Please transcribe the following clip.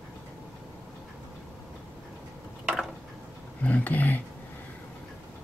Okay.